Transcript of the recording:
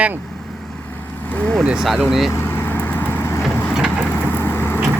ง โอ้นี่สระลูกนี้